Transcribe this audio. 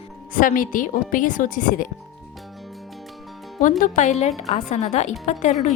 ಸಮಿತಿ ಒಪ್ಪಿಗೆ ಸೂಚಿಸಿದೆ. ಒಂದು ಪೈಲಟ್ ಆಸನದ 22.